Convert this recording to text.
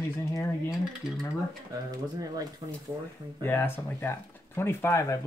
These in here again? Do you remember? Wasn't it like 24, 25? Yeah, something like that. 25, I believe.